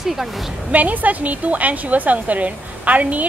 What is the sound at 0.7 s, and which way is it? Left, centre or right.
A woman's voice, right.